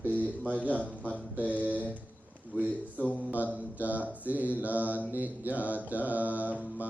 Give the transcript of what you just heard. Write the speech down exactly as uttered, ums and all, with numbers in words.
ปิมะยัง ภันเต วิสุงปัญจศีลานิยาจามะ